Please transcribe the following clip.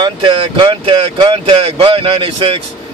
Contact, contact, contact. Bye, 96.